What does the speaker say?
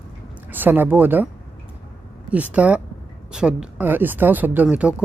Sana booda *31.